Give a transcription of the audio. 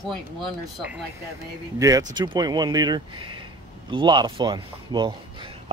2.1 or something like that, maybe. Yeah, it's a 2.1 liter. A lot of fun. Well,